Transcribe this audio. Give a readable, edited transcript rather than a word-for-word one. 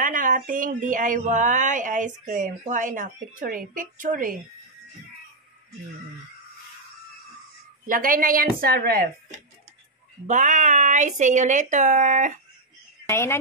Yan ang ating DIY ice cream. Kuhain na. Picture. Picture. Lagay na yan sa ref. Bye! See you later! Kain na.